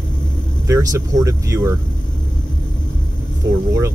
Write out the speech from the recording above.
Very supportive viewer for Royal